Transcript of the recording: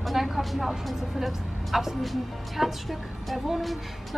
Und dann kommen wir auch schon zu Philipps absoluten Herzstück der Wohnung.